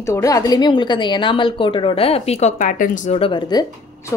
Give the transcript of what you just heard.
தோடு அதுலேயுமே உங்களுக்கு அந்த எனாமல் கோட்டடோட பீகாக் பேட்டர்ன்ஸோட வருது. ஸோ.